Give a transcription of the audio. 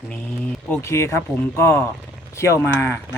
นี่โอเคครับผมก็เคี่ยวมานะ